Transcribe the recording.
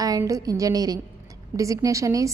And Engineering. Designation is.